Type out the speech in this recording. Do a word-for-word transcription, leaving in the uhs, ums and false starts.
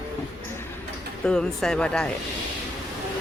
ตูมันใส่บ่ได้